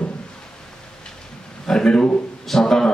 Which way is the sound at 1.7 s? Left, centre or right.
Centre.